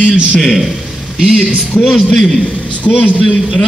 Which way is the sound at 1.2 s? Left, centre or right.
Right.